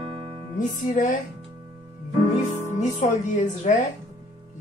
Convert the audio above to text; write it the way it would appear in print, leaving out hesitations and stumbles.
Mi, si, re, mi, mi, sol diyez, re.